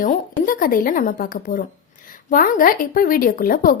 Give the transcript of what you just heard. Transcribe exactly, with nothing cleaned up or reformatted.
இந்த கதையில நம்ம பார்க்க போறோம். வாங்க இப்ப வீடியோக்குள்ள போகலாம்.